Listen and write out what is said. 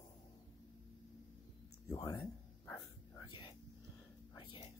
You want it? You want to get it? You want to get it?